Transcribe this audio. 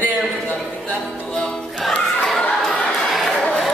There was nothing left below.